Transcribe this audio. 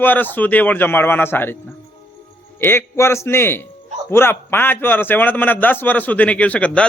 વર્ષ સુધી પણ જમાડવાના સારી રીતના. એક વર્ષ નહીં, પૂરા 5 વર્ષ. એમણે તો મને 10 વર્ષ સુધીની કહ્યું છે કે 10.